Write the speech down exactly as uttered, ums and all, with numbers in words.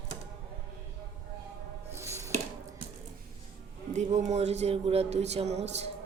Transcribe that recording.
দিব মরিচের গুঁড়া দুই চামচ।